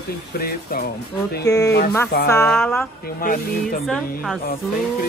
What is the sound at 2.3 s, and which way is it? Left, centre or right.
Speech, centre.